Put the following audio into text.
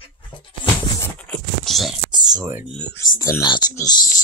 That sword moves the magical.